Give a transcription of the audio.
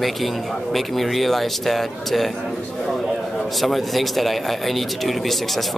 Making me realize that some of the things that I need to do to be successful.